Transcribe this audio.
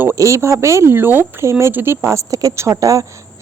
তো এইভাবে লো ফ্লেমে যদি 5 থেকে 6টা।